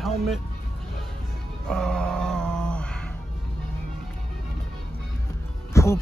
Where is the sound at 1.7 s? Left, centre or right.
Centre.